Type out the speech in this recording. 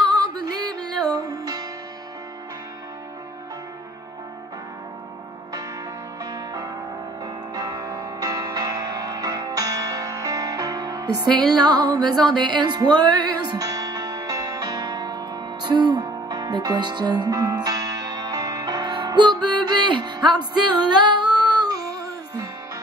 Believe in love. They say love is all the answers to the questions. Well, baby, I'm still lost.